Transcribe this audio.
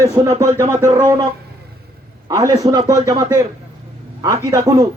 সুন্নাত ওয়াল জামাতের রৌনক, আহলে সুন্নাত ওয়াল জামাতের আকীদাগুলো।